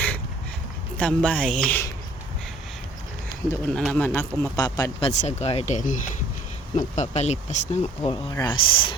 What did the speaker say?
Tambay. Doon na naman ako mapapadpad sa garden. Magpapalipas ng oras.